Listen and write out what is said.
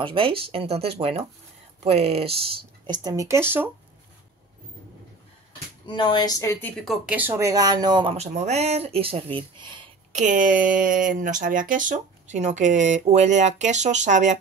¿Veis? Entonces, bueno, pues este es mi queso. No es el típico queso vegano, vamos a mover y servir, que no sabe a queso, sino que huele a queso, sabe a